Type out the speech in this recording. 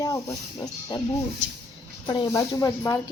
જાઓ, મસ્ત મસ્ત તરબૂચ. આપણે બાજુમાં જ માર્કેટ.